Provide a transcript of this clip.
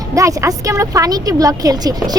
Guys, আজকে আমরা funny একটি ব্লগ খেলছি।